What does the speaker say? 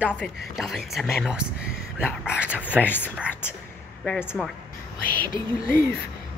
Dolphins are mammals. We are also very smart. Very smart. Where do you live?